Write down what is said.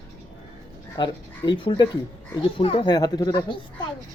আর এই ফুলটা কি? এই যে ফুলটা, হ্যাঁ, হাতে ধরে দেখো।